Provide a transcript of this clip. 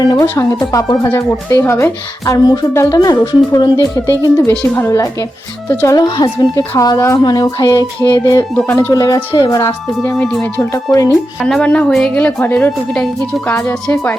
নেবো, সঙ্গে তো পাঁপড় ভাজা করতেই হবে। আর মুসুর ডালটা না রসুন ফোড়ন দিয়ে খেতেই কিন্তু বেশি ভালো লাগে। তো চলো হাজব্যান্ডকে খাওয়া দাওয়া মানে ও খেয়ে দিয়ে দোকানে চলে গেছে। এবার আস্তে ধীরে আমি ডিমের ঝোলটা করে নিই। রান্না বান্না হয়ে গেলে ঘরেরও টুকিটাকি কিছু কাজ আছে, কয়েক।